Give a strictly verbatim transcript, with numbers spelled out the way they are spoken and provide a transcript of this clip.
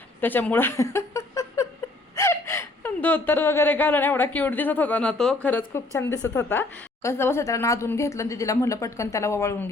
त्याच्यामुळं धोतर वगैरे घालून एवढा क्यूट दिसत होता ना तो, खरंच खूप छान दिसत होता. कसं बसं त्याला नादून घेतलं आणि दीदीला म्हणलं पटकन त्याला ओवाळून.